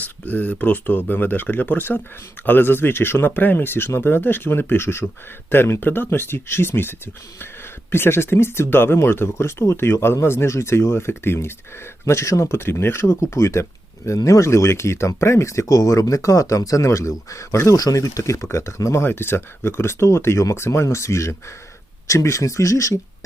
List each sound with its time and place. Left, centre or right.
0.0 s speech: centre; by 23.0 s left